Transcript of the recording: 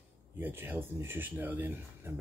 You got your health and nutrition dialed in.